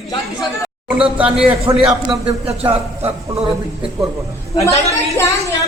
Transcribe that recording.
না, তা নিয়ে এখনই আপনাদের কাছে আর তার পুনরাবৃত্তি করবো না।